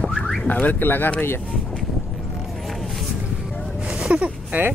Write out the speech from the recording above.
A ver que la agarre ella. ¿Eh?